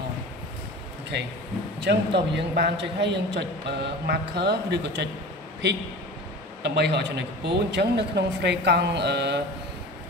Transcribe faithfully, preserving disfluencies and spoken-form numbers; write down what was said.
OK អញ្ចឹងបន្ទាប់ពីយើងបានចុចហើយយើងចុច marker ឬក៏ចុច pick ដើម្បីរកចំណុចកំពូលអញ្ចឹងនៅក្នុងហ្វ្រេកង់អឺ។